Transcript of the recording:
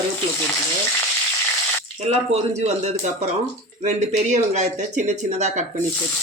கருவேப்பிலை போடுங்க. எல்லாம் பொரிஞ்சு வந்ததுக்கப்புறம் 2 பெரிய வெங்காயத்தை சின்ன சின்னதாக கட் பண்ணி சேர்த்து.